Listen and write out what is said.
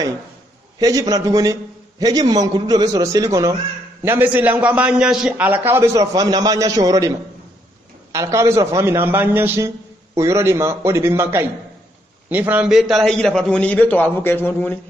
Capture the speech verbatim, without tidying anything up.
Ye heji fana tuguni, heji mankutu dɔ bɛ sɔrɔ seli kɔnɔ. N'an bɛ seli la, an ko an b'an ɲɛsin alikaba bɛ sɔrɔ fan min na, an b'an ɲɛsin o yɔrɔ de ma. Alikaba bɛ sɔrɔ fan min na, an b'an ɲɛsin o yɔrɔ de ma, o de bɛ Maka ye. Ni fana bɛ taara heji la fana tuguni, i bɛ tawafu kɛ tuguni.